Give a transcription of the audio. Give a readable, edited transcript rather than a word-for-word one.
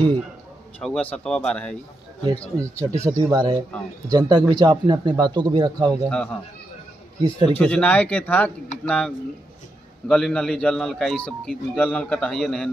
जी। छठवां सातवां बार है ये। छठी सातवीं बार है। हाँ। जनता के बीच आपने अपनी बातों को भी रखा होगा। हाँ। किस तरीके से? योजनाएं के था कि कितना गली नली जल नल का, ये सब की जल नल का तो है नहीं।